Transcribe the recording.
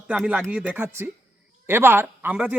আমি লাগিয়ে দেখাচ্ছি। এবার আমরা যে